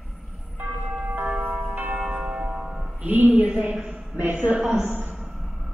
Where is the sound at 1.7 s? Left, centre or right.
Right.